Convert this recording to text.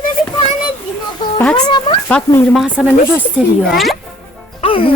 Bir tane dinozor Bak, var ama bak Mihrimah sana ne gösteriyor.